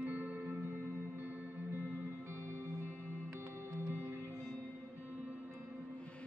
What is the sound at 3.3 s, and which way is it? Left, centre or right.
Music, right.